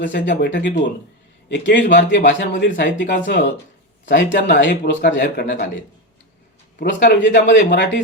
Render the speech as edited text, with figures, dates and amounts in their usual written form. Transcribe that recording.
सदस्यांच्या बैठकीतून 21 भारतीय भाषांमधील साहित्यिकांसह साहित्यांना हे पुरस्कार जाहीर करण्यात आले. पुरस्कार विजेत्यामध्ये मराठी.